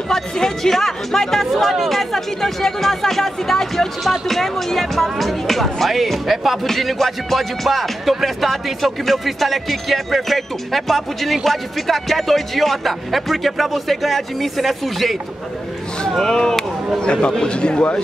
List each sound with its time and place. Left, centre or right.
0.1 s speech: centre
17.0 s a man's voice: left